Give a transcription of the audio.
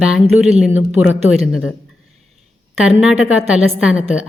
ബാംഗ്ലൂരിൽ നിന്നും പുറത്തുവരുന്നത്. കർണാടക തലസ്ഥാനത്ത്.